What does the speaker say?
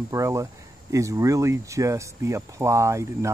Umbrella is really just the applied